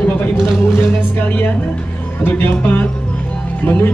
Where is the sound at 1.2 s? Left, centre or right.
Left.